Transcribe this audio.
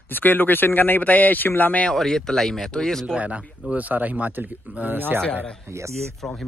जिसको ये लोकेशन का नहीं पता है, शिमला में और ये तलाई में। तो ये स्पॉट है ना, वो सारा हिमाचल से आ रहा है। यस। ये फ्रॉम।